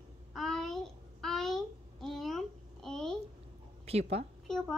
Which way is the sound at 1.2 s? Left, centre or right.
Centre.